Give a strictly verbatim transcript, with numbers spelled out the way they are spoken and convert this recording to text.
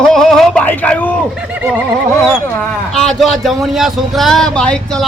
ઓહો, બાઈક આવ્યું. ઓહો, આ જો આ જમણિયા છોકરા બાઈક ચલાવે.